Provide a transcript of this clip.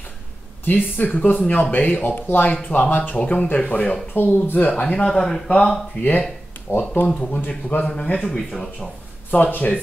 This 그것은요, may apply to 아마 적용될 거래요. Tools 아니나 다를까 뒤에 어떤 도구인지 부가 설명해주고 있죠. 그렇죠? Such as.